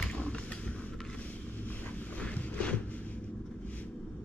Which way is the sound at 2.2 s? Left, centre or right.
Left.